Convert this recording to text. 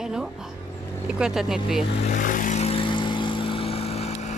Ik weet het niet weer.